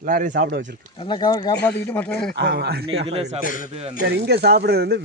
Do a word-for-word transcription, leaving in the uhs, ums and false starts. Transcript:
எல்லாரையும் சாப்பிட வச்சிருக்கு. நல்லா கா காப்பாற்றிக்கிட்டு மற்ற ஆமாம். இதுல சாப்பிடுறது. சரி, இங்கே சாப்பிட்றது வந்து.